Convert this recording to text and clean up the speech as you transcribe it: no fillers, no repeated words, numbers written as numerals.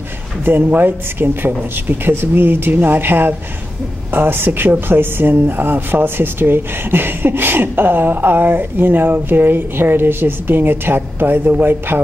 Than white skin privilege, because we do not have a secure place in false history. Our very heritage is being attacked by the white power.